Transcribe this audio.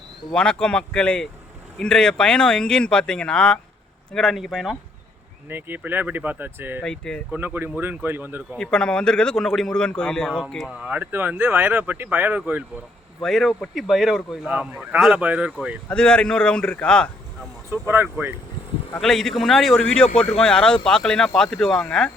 வணக்கம் மக்களே. இன்றைய பயணம் எங்கேன்னு பார்த்தீங்கன்னா, எங்கடா இன்னைக்கு பயணம்? இன்னைக்கு பிள்ளையார்பட்டி பார்த்தாச்சு. ரைட்டு. குன்னக்குடி முருகன் கோயில் வந்திருக்கோம். இப்போ நம்ம வந்திருக்கிறது குன்னக்குடி முருகன் கோயில். ஓகே. அடுத்து வந்து வைரவப்பட்டி பைரவர் கோயில் போறோம். வைரவப்பட்டி பைரவர் கோயில். ஆமா, கால பைரவர் கோயில். அது வேற இன்னொரு ரவுண்ட் இருக்கா? ஆமா, சூப்பரா இருக்கு கோயில். மக்களே, இதுக்கு முன்னாடி ஒரு வீடியோ போட்டிருக்கோம், யாராவது பார்க்கலைன்னா பார்த்துட்டு வாங்க.